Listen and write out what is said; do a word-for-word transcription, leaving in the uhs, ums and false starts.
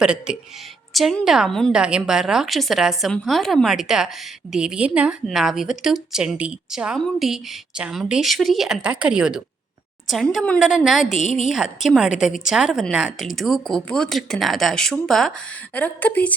ಬರುತ್ತೆ. ಚಂಡ ಮುಂಡ ಎಂಬ ರಾಕ್ಷಸರ ಸಂಹಾರ ಮಾಡಿದ ದೇವಿಯನ್ನು ನಾವಿವತ್ತು ಚಂಡಿ, ಚಾಮುಂಡಿ, ಚಾಮುಂಡೇಶ್ವರಿ ಅಂತ ಕರೆಯೋದು. ಚಂಡಮುಂಡನನ್ನು ದೇವಿ ಹತ್ಯೆ ಮಾಡಿದ ವಿಚಾರವನ್ನು ತಿಳಿದು ಕೋಪೋದ್ರಿಕ್ತನಾದ ಶುಂಭ ರಕ್ತಬೀಜ.